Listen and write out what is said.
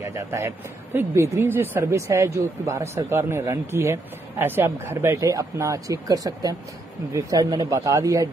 जाता है। तो एक बेहतरीन सी सर्विस है जो कि भारत सरकार ने रन की है। ऐसे आप घर बैठे अपना चेक कर सकते हैं। वेबसाइट मैंने बता दी है।